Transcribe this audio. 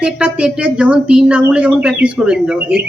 প্রত্যেকটা তেটে যখন 3 আঙুলে যখন প্র্যাকটিস করবেন, এই